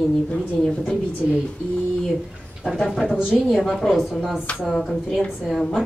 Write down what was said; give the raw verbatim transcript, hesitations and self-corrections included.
Поведения потребителей. И тогда в продолжение вопрос. У нас конференция.